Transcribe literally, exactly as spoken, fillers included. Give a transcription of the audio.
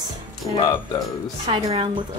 Love those. Tied around with